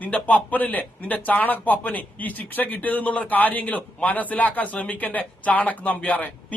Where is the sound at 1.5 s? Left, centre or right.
Left.